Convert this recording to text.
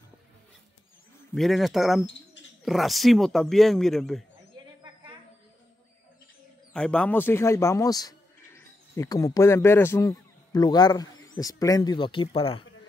Miren esta gran racimo también, miren. Ve. Ahí vamos, hija, ahí vamos. Y como pueden ver, es un lugar espléndido aquí para